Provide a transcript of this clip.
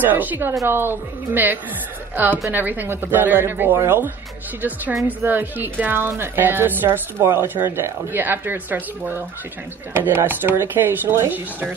So she got it all mixed up and everything with the butter and everything. Let it boil. She just turns the heat down. And after it starts to boil, I turn it down. Yeah, after it starts to boil, she turns it down. And then I stir it occasionally. She stirs.